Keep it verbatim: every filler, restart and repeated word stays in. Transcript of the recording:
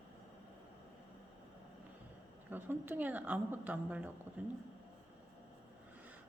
제가 손등에는 아무것도 안 발랐거든요.